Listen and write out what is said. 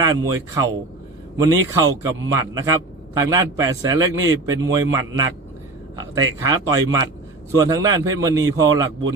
ด้านมวยเข่า วันนี้เข่ากับหมัดนะครับ ทางด้าน8แสนเล็กนี่เป็นมวยหมัดหนัก เตะขาต่อยหมัด ส่วนทางด้านเพชรมณีพอหลักบุญ